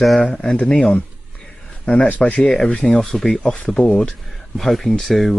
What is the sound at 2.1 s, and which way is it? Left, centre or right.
Speech, left.